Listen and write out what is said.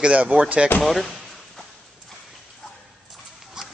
Look at that Vortec motor.